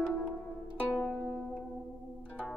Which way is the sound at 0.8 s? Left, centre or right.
Left.